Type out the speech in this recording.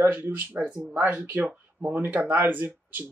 Os livros merecem mais do que uma única análise. Te